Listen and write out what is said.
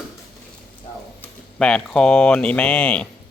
เก้า แปดคนอีแม่